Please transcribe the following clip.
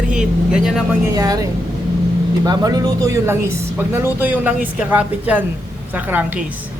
Heat, ganyan ang mangyayari. Diba? Maluluto yung langis. Pag naluto yung langis, kakapit yan sa crankcase.